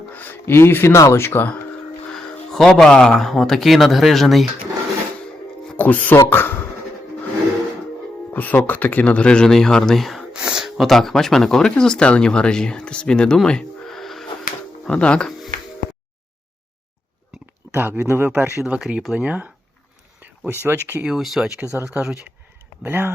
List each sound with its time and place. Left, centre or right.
0.1 s speech: left
2.1 s speech: centre
5.7 s speech: left
8.3 s speech: left; by 10.2 s centre
10.3 s gasp: centre
10.8 s speech: centre
17.7 s speech: right
18.8 s speech: centre
20.7 s speech: right
21.2 s speech: centre
22.8 s speech: right